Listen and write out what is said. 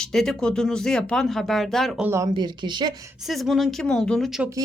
Dedikodunuzu yapan, haberdar olan bir kişi. Siz bunun kim olduğunu çok iyi